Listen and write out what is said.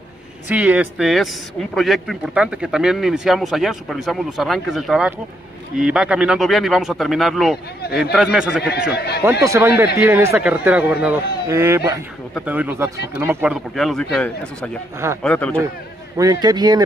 Sí, este es un proyecto importante que también iniciamos ayer, supervisamos los arranques del trabajo y va caminando bien y vamos a terminarlo en 3 meses de ejecución. ¿Cuánto se va a invertir en esta carretera, gobernador? Bueno, ahorita te doy los datos porque no me acuerdo, porque ya los dije esos ayer. Ajá. Ahorita te lo checo. Muy bien, ¿qué viene?